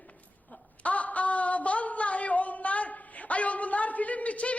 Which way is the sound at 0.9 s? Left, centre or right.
Left.